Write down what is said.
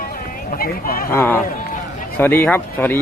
สวัสดีครับ สวัสดี